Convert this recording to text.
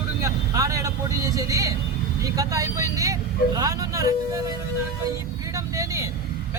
ఆడ పోటీ చేసేది. ఈ కథ అయిపోయింది. రానున్న 2024లో ఈ ఫ్రీడమ్ డేని.